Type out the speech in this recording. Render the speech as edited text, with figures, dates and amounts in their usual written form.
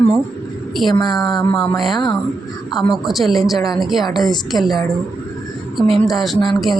ఇక మా మామయ్య ఆ మొక్కు చెల్లించడానికి ఆటో తీసుకెళ్ళాడు. మేము దర్శనానికి.